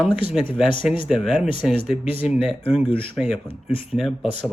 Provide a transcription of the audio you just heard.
Hizmeti verseniz de vermeseniz de bizimle ön görüşme yapın. Üstüne basa.